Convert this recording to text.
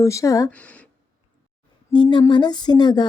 ದೋಷ ನಿನ್ನ ಮನಸ್ಸಿನ.